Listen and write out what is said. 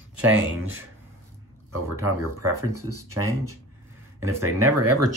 change over time. Your preferences change. And if they never ever